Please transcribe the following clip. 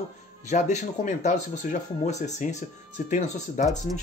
Já deixa no comentário se você já fumou essa essência, se tem na sua cidade, se não.